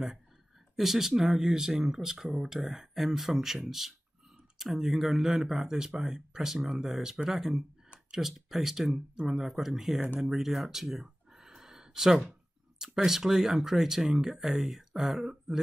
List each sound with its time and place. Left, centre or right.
0.7 s speech: centre
10.2 s a sound: centre
12.7 s speech: centre